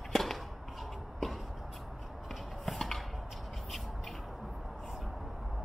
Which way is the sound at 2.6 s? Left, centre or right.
Centre.